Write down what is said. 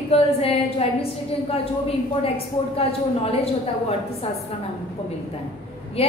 है, जो एडमिनिस्ट्रेटिव का जो भी इंपोर्ट एक्सपोर्ट का जो नॉलेज होता है वो अर्थशास्त्र में हमको मिलता है।